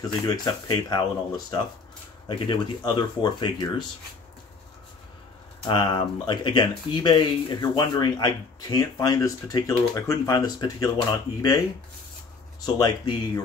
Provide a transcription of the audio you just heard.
Because they do accept PayPal and all this stuff, like I did with the other four figures. Like, again, eBay, if you're wondering, I can't find this particular, I couldn't find this particular one on eBay. So, like, the